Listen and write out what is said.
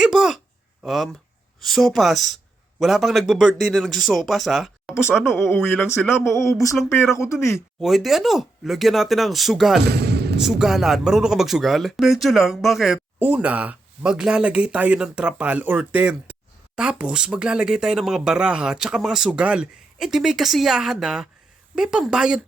Iba! Sopas. Wala pang nagbo-birthday na nagsusopas, ha? Tapos ano, uuwi lang sila, mauubos lang pera ko dun eh. Pwede ano, lagyan natin ng sugal. Sugalan, marunong ka magsugal? Medyo lang, bakit? Una, maglalagay tayo ng trapal or tent. Tapos, maglalagay tayo ng mga baraha tsaka mga sugal. Eh di may kasiyahan na. May pambayad.